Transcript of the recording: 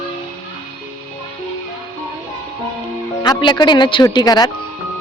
आपल्याकडे ना छोटी घरात.